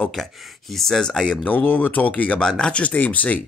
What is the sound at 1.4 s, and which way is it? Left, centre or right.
Speech, left.